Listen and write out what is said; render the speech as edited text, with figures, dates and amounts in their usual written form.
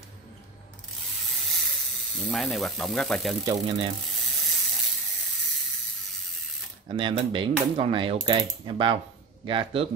Những máy này hoạt động rất là trơn tru nha anh em. Anh em đến biển đánh con này ok, em bao ra cước.